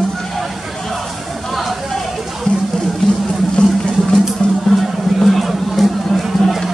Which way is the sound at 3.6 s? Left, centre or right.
Left.